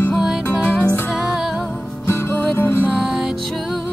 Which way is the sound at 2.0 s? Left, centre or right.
Left.